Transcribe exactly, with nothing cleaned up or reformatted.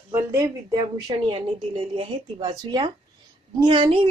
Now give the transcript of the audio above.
बलदेव विद्याभूषण यांनी दिलेली आहे, ती वाचूया. ज्ञानी.